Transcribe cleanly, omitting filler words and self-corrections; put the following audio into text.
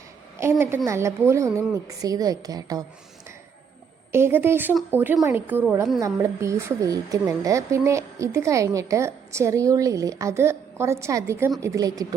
എന്നിട്ട് നല്ലപോലെ ഒന്ന് മിക്സ് ചെയ്ത് വെക്കാം കേട്ടോ. ഏകദേശം 1 മണിക്കൂറോളം നമ്മൾ ബീഫ് വേവിക്കുന്നുണ്ട്. പിന്നെ ഇത് കഴിഞ്ഞിട്ട് ചെറിയുള്ളിയിൽ അത് കുറച്ചധികം ഇതിലേക്ക് ഇട്ട്.